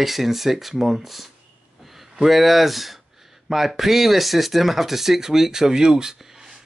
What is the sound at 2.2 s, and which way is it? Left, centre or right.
Speech, centre.